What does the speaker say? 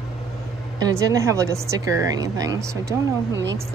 And it didn't have like a sticker or anything, so I don't know who makes